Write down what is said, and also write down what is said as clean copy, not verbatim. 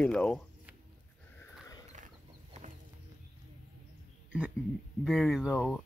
Low. Very low.